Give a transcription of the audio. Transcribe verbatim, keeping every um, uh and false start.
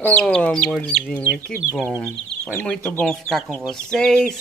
Oh, amorzinho, que bom. Foi muito bom ficar com vocês.